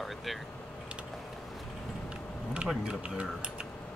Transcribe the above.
Right there. I wonder if I can get up there.